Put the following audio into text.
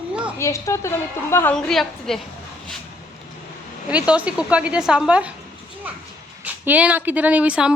ಎಷ್ಟೊತ್ತು? ನಮಗೆ ತುಂಬ ಹಂಗ್ರಿ ಆಗ್ತಿದೆ. ಇಲ್ಲಿ ತೋರಿಸಿ, ಕುಕ್ ಆಗಿದೆ ಸಾಂಬಾರ್. ಏನೇನು ಹಾಕಿದ್ದೀರಾ ನೀವು ಈ ಸಾಂಬಾರ್?